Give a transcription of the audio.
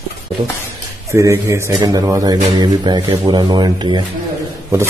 तो फिर एक ये सेकंड दरवाज़ा इधर, ये भी पैक है पूरा, नो एंट्री है मतलब।